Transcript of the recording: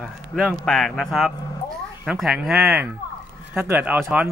เรื่องแปลกนะครับ น้ำแข็งแห้ง ถ้าเกิดเอาช้อน